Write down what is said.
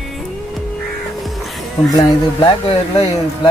இது பிளாக் ஒயரில்.